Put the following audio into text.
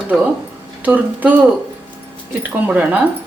ಅದು ತುರಿದು ಇಟ್ಕೊಂಬಿಡೋಣ.